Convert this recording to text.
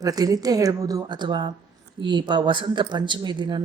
ಪ್ರತಿನಿತ್ಯ ಹೇಳ್ಬೋದು ಅಥವಾ ಈ ವಸಂತ ಪಂಚಮಿ ದಿನ.